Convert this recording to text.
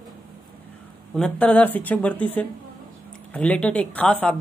69,000 शिक्षक भर्ती से रिलेटेड एक खास।